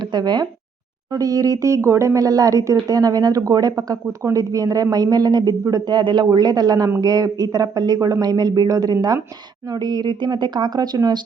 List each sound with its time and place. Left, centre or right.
0.1 s speech: right
1.1 s speech: right
5.9 s speech: right